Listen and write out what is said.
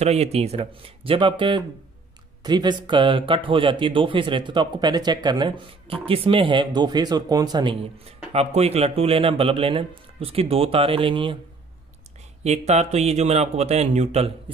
ये तीसरा। जब आपके three phase cut हो जाती है, दो फेस रहते हैं, तो आपको पहले चेक करना है कि किस में है दो फेस और कौन सा नहीं है। आपको एक लट्टू लेना है, बल्ब लेना है, उसकी दो तारें लेनी है। एक तार तो ये जो मैंने आपको बताया न्यूट्रल,